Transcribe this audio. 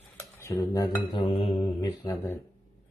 Sunod natin itong milk natin.